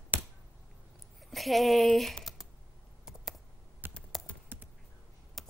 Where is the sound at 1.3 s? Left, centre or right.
Centre.